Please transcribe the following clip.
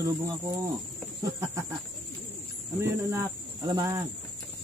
Lubong ako. Ano yun, anak? Alamang.